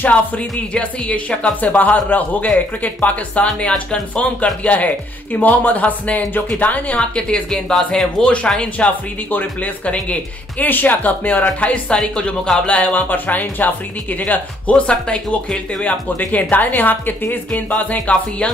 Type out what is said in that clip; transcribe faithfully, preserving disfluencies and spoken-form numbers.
शाह अफरीदी जैसे ही Asia cup से बाहर हो गए, क्रिकेट पाकिस्तान ने आज कंफर्म कर दिया है कि मोहम्मद हसनैन जो कि दाहिने हाथ के तेज गेंदबाज हैं वो शाहीन शाह अफरीदी को रिप्लेस करेंगे एशिया कप में। और अट्ठाईस तारीख को जो मुकाबला है वहां पर शाहीन शाह अफरीदी की जगह हो सकता है कि वो खेलते हुए आपको देखें। दाहिने हाथ के तेज गेंदबाज हैं, काफी यंग।